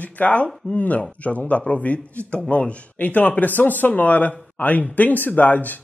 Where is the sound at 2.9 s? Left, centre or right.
Left.